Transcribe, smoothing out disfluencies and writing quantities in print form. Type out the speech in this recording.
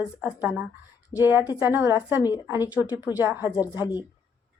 असताना जया, तिचा नवरा समीर आणि छोटी पूजा हजर झाली.